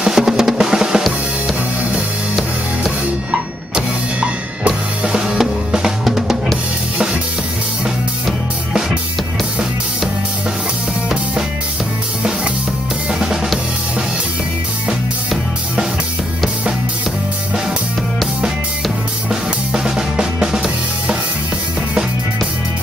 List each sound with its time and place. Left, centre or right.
0.0 s drum: centre
4.2 s drum kit: right
19.7 s drum kit: centre